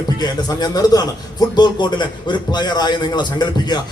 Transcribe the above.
എന്റെ സമയം ഞാൻ നിർത്താണ്. ഫുട്ബോൾ കോർട്ടിലെ ഒരു പ്ലെയറായി നിങ്ങളെ സങ്കല്പിക്കുക.